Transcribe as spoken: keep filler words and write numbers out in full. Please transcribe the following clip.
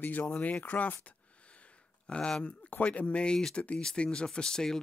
These on an aircraft. Um, quite amazed that these things are for sale.